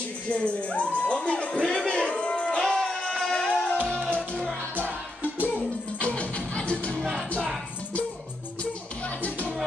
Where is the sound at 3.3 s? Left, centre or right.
Centre.